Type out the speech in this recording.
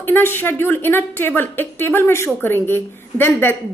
In a schedule, in a table, एक table में show करेंगे, then.